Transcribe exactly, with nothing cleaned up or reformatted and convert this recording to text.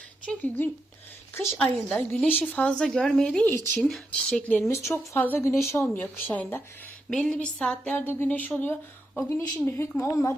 Çünkü gün, kış ayında güneşi fazla görmediği için çiçeklerimiz çok fazla güneş olmuyor kış ayında. Belli bir saatlerde güneş oluyor. O güneşin de hükmü olmadığı.